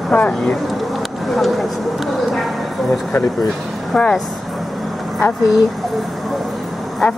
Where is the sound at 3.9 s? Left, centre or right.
Centre.